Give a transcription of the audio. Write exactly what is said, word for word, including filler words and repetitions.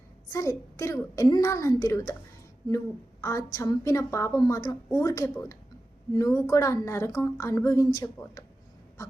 సరే తిరుగు, ఎన్నాళ్ళని తిరుగుతా. నువ్వు ఆ చంపిన పాపం మాత్రం ఊరికే పోదు. నువ్వు కూడా ఆ నరకం అనుభవించే పోతావు.